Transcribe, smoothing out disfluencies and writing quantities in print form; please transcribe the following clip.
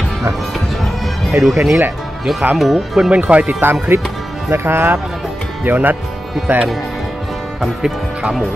ให้ดูแค่นี้แหละเดี๋ยวขาหมูเพื่อนๆคอยติดตามคลิปนะครับ เดี๋ยวนัดพี่แตน ทำคลิปขาหมู